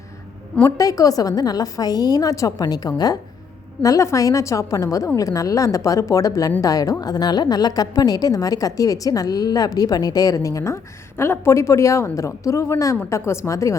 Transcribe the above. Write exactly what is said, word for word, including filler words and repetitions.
முட்டைக்கோஸை வந்து நல்லா ஃபைனாக சாப் பண்ணிக்கோங்க. நல்லா ஃபைனாக சாப் பண்ணும்போது உங்களுக்கு நல்லா அந்த பருப்போடு பிளெண்ட் ஆகிடும். அதனால் நல்லா கட் பண்ணிவிட்டு இந்த மாதிரி கத்தி வச்சு நல்லா அப்படியே பண்ணிகிட்டே இருந்தீங்கன்னா நல்லா பொடி பொடியாக வந்துடும். துருவன முட்டைக்கோஸ் மாதிரி.